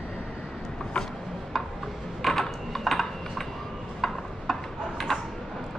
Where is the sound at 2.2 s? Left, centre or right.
Centre.